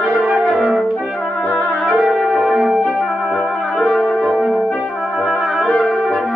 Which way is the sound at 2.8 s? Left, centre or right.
Centre.